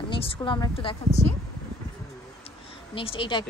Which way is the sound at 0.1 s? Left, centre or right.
Centre.